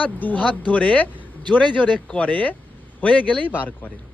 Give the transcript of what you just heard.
দুহাত ধরে জোরে জোরে করে, হয়ে গেলেই বার করে।